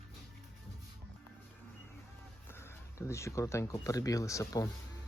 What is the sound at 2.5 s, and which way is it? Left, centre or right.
Speech, centre.